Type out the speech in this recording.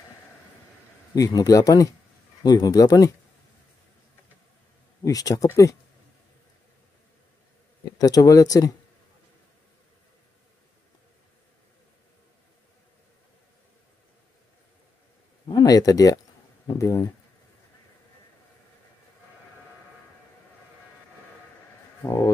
Wih, mobil apa nih? Wih, mobil apa nih? Wih, cakep nih. Kita coba lihat sini. Mana ya tadi ya mobilnya? Oh.